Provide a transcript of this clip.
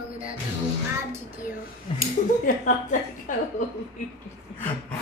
आप जीती हो।